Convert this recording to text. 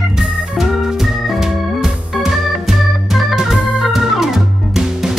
(no speech)